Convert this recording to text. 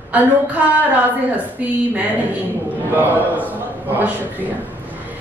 अनोखा राज़ हस्ती मैं नहीं हूँ। बहुत शुक्रिया।